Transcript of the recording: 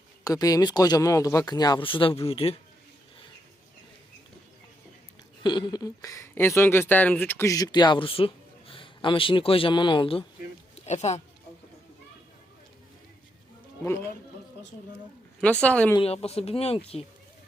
Köpeğimiz kocaman oldu. Bakın yavrusu da büyüdü. En son gösterdiğimiz üç küçücüktü yavrusu. Ama şimdi kocaman oldu. Efendim. Bunu nasıl alayım bunu yapmasını bilmiyorum ki.